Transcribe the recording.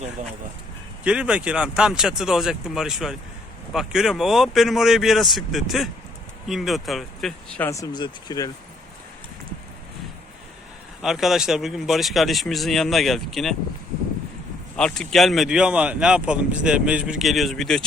Oradan o da. Gelir belki lan, tam çatıda olacaktım Barış var. Bak görüyor musun? Hop benim oraya bir yere sıktı. Tüh. İndi o tarafa. Tüh. Şansımıza tükürelim. Arkadaşlar bugün Barış kardeşimizin yanına geldik yine. Artık gelme diyor ama ne yapalım, biz de mecbur geliyoruz video.